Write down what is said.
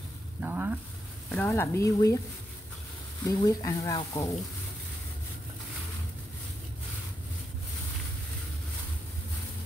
Đó, đó là bí quyết ăn rau củ.